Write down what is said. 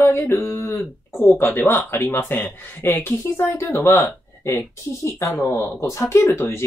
らげる効果ではありません。忌避剤というのは、忌避、こう避けるという字。